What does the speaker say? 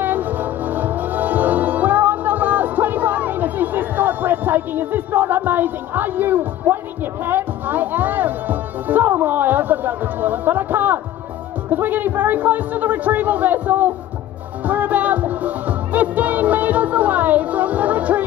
We're on the last 25 metres. Is this not breathtaking? Is this not amazing? Are you wetting your pants? I am. So am I. I've got to go to the toilet, but I can't because we're getting very close to the retrieval vessel. We're about 15 metres away from the retrieval.